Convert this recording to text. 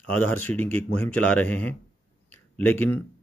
आधार seeding की एक मुहिम चला रहे हैं, लेकिन।